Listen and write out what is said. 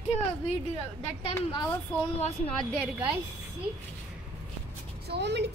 That time our phone was not there, guys. See, so many.